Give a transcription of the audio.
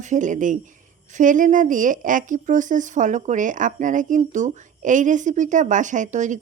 ফেলে দেই। ফেলে না দিয়ে একই প্রসেস ফলো করে আপনারা কিন্তু এই রেসিপিটা বাসায় তৈরি।